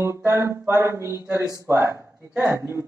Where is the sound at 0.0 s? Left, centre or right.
Right.